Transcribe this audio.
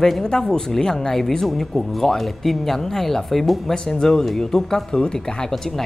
Về những cái tác vụ xử lý hàng ngày, ví dụ như cuộc gọi là tin nhắn hay là Facebook Messenger rồi YouTube các thứ thì cả hai con chip này.